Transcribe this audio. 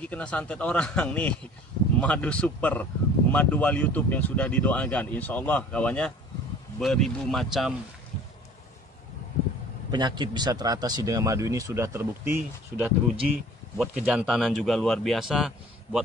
Kena santet orang nih, madu super, madu wali YouTube yang sudah didoakan. Insya Allah kawannya, beribu macam penyakit bisa teratasi dengan madu ini, sudah terbukti, sudah teruji. Buat kejantanan juga luar biasa, buat